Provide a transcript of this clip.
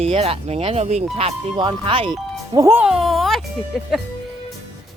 ดีแล้วล่ะไม่งั้นเราวิ่งขาดจีวรพระอีกโอ้โห